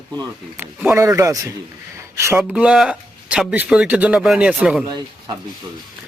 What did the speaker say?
15 piece ভাই। 15টা আছে। জি ভাই। সবগুলা 26 প্রজেক্টের জন্য আপনারা নিয়ে আসছেন এখন? সবগুলাই 26 প্রজেক্ট।